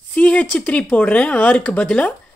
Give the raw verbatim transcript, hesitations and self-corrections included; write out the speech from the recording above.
CH three போடுறேன் ஆருக்கு பதிலாக.